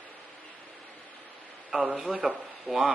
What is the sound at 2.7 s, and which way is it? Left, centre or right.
Speech, centre.